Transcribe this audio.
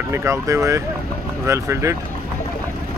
निकालते हुए, well fielded.